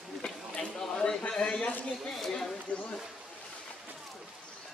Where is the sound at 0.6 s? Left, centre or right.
Centre.